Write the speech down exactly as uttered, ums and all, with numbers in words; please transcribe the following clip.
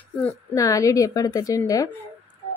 നാല് ഇടിയപ്പം എടുത്തിട്ടുണ്ട്.